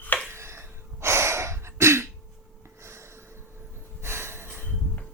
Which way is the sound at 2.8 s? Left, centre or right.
Right.